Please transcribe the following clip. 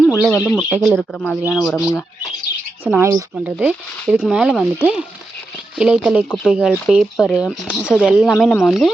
உள்ளே வந்து முட்டைகள் இருக்கிற மாதிரியான உரமுங்க. ஸோ நான் யூஸ் பண்ணுறது. இதுக்கு மேலே வந்துட்டு இலைத்தழை குப்பைகள், பேப்பரு, ஸோ இது எல்லாமே நம்ம வந்து.